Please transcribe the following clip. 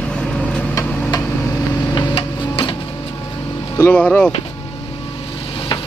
ଚଲୋ ବାହାର।